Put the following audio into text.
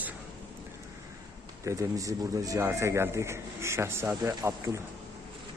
Dedemizi burada ziyarete geldik. Şehzade Abdül.